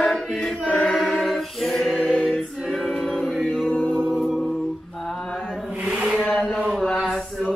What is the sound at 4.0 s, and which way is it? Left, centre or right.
Music, centre.